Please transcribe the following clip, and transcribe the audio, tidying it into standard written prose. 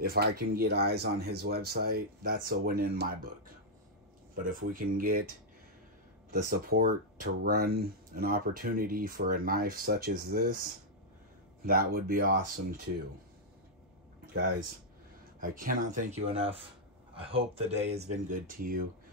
If I can get eyes on his website, that's a win in my book. But if we can get the support to run an opportunity for a knife such as this, that would be awesome too. Guys, I cannot thank you enough. I hope the day has been good to you.